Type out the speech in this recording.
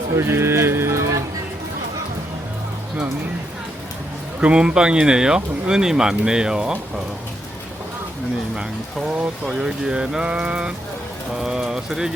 여기는 금은방이네요. 은이 많네요. 은이 많고 또 여기에는 쓰레기.